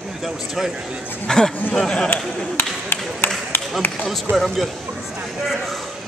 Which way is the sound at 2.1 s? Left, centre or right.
Left.